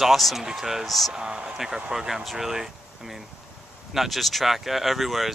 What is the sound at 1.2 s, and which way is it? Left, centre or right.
Speech, centre.